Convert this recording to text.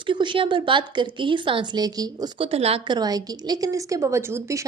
उसकी खुशियां बर्बाद करके ही सांस लेगी, उसको तलाक करवाएगी। लेकिन इसके बावजूद भी।